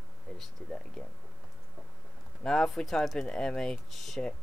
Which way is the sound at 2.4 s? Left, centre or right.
Centre.